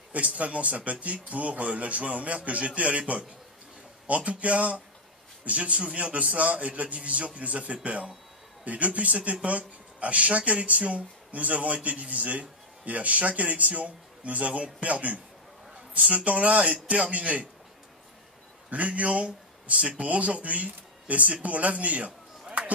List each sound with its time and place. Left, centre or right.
0.1 s speech: right
16.0 s speech: right
18.7 s speech: right